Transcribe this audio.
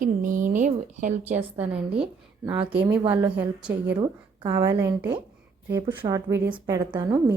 నేనే హెల్ప్ చేస్తానండి, నాకేమీ వాళ్ళు హెల్ప్ చెయ్యరు. కావాలంటే రేపు షార్ట్ వీడియోస్ పెడతాను.